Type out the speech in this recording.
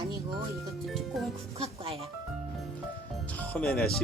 아니고 이것도 조금 국화과야. 처음에 내가.